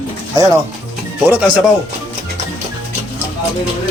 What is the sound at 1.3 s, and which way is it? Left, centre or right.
Speech, centre.